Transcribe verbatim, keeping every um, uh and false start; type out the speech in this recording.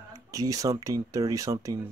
G something thirty something.